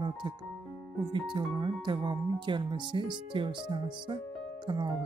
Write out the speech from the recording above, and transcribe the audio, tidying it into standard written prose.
Bu videoların devamlı gelmesini istiyorsanız kanalımıza.